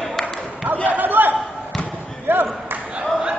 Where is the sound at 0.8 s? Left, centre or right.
Right.